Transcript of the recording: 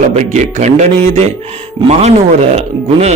ಬಗ್ಗೆ ಖಂಡನೆ ಇದೆ. ಮಾನವರ ಗುಣ.